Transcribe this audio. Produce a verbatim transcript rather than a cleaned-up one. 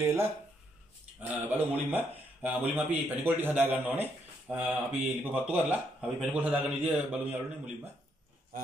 වෙලා බලමු මුලින්ම මුලින්ම අපි පැණිකොළ ටික හදා ගන්න ඕනේ. අපි ලිප පත්තු කරලා අපි පැණිකොළ හදාගන්න විදිය බලමු යාළුවනේ මුලින්ම.